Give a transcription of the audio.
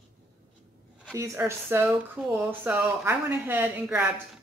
These are so cool. So I went ahead and grabbed